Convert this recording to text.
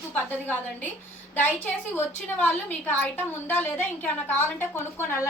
పద్ధతి కాదండి. దయచేసి వచ్చిన వాళ్ళు మీకు ఐటమ్ ఉందా లేదా, ఇంకేమైనా కావాలంటే కొనుక్కొని వెళ్ళండి.